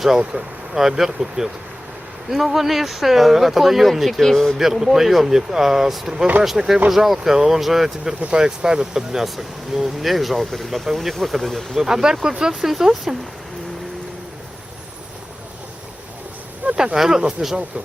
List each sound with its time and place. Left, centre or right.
0.3 s speech: centre
4.5 s speech: centre
8.3 s speech: centre
12.0 s speech: centre
12.7 s speech: centre
16.7 s speech: centre